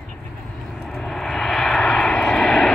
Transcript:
(no speech)